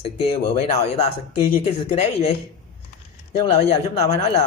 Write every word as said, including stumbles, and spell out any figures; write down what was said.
Skill bự bảy nồi người ta, skill gì, cái skill đéo gì vậy? Nhưng là bây giờ chúng ta phải nói là.